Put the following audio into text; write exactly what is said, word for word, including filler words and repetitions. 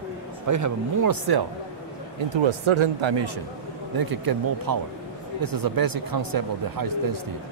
But you have more cell into a certain dimension, then you can get more power. This is a basic concept of the highest density.